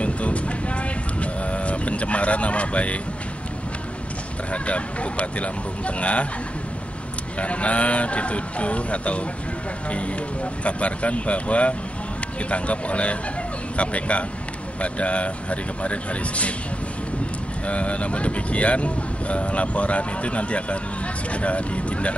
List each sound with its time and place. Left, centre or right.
0.0 s vehicle: left
4.5 s speech: left
7.3 s speech: left
17.6 s speech: left